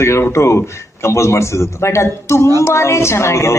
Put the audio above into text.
ಹೇಳ್ಬಿಟ್ಟು ಕಂಪೋಸ್ ಮಾಡಿಸಿದ್ದು. ಬಟ್ ಅದು ತುಂಬಾನೇ ಚೆನ್ನಾಗಿದೆ.